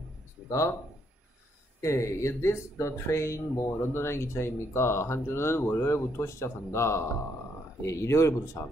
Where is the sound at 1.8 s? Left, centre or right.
Left.